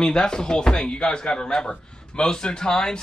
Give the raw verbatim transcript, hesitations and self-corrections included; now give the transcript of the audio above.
Mean, that's the whole thing. You guys gotta remember, most of the times,